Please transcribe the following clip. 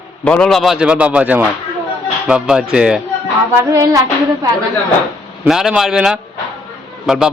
বল বল, বাবা আছে, বল বাবা আছে, আমার বাবা আছে। বাবারও এই লাঠি করে। না রে, মারবে না, বল বাবা।